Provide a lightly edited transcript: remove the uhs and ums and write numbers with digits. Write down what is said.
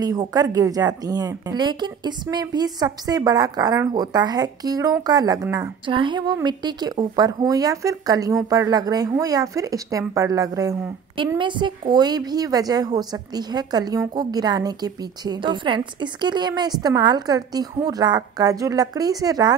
होकर गिर जाती हैं। लेकिन इसमें भी सबसे बड़ा कारण होता है कीड़ों का लगना, चाहे वो मिट्टी के ऊपर हो या फिर कलियों पर लग रहे हों या फिर स्टेम पर लग रहे हों। इनमें से कोई भी वजह हो सकती है कलियों को गिराने के पीछे। तो फ्रेंड्स, इसके लिए मैं इस्तेमाल करती हूँ राख का, जो लकड़ी से राख।